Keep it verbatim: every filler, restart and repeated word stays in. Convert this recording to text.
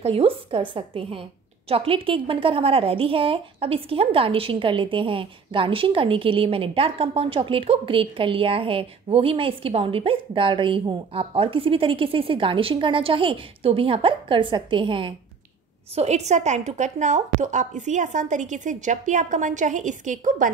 का यूज़ कर सकते हैं। चॉकलेट केक बनकर हमारा रेडी है। अब इसकी हम गार्निशिंग कर लेते हैं। गार्निशिंग करने के लिए मैंने dark compound chocolate को ग्रेट कर लिया है, वो ही मैं इसकी बाउंड्री पर डाल रही हूँ। आप और किसी भी तरीके से इसे गार्निशिंग करना चाहें तो भी यहाँ पर कर सकते हैं। So it's a time to cut now. तो आप इसी आसान तरीके से जब भी आपका मन चाहे इस केक को बना।